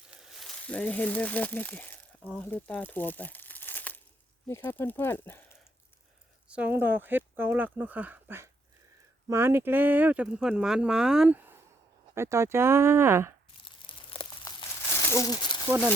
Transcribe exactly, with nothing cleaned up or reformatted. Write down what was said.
ไหนเห็นแวบๆไม่กี่อ๋อลือตาถั่วไป นี่ค่ะเพื่อนๆสองดอกเห็ดเกาหลักเนาะค่ะ ไป หมานอีกแล้วจะเพื่อนๆหมานหมาน ไปต่อจ้า โอ้ยวันนั้น